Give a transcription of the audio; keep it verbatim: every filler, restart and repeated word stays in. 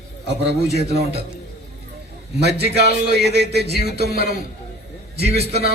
ఆ ప్రభువు చేతిలో ఉంటుంది. మధ్యకాలంలో ఏదైతే జీవితం మనం జీవిస్తున్నామో.